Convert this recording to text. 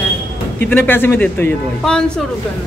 कितने पैसे में देते हो ये दवाई? 500 रुपये में।